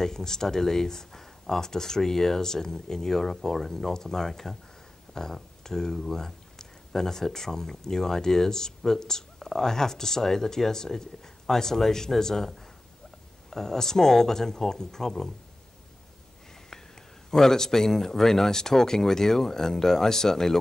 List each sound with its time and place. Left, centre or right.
0.0 s speech: centre
17.3 s speech: centre